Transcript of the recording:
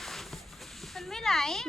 มันไม่ไหล